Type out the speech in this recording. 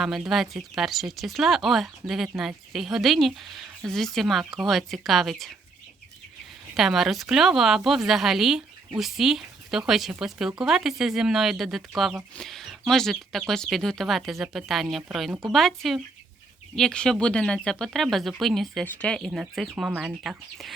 Вами 21 числа о 19 годині з усіма, кого цікавить тема розкльову, або взагалі усі, хто хоче поспілкуватися зі мною додатково. Можете також підготувати запитання про інкубацію. Якщо буде на це потреба, зупинюся ще і на цих моментах.